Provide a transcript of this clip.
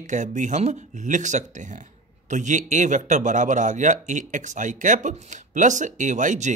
Cap भी हम लिख सकते हैं। तो ये ए वेक्टर बराबर आ गया ax I cap plus ay j।